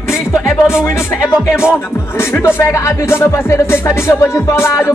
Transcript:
Cristo evoluindo, cê é Pokémon. Então pega a visão, meu parceiro, cê sabe que eu vou te falar.